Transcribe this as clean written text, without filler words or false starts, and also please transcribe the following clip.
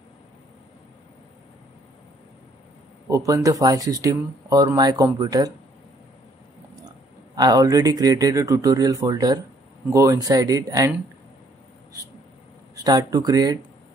Open the file system or my computer. I already created a tutorial folder. Go inside it and start to create.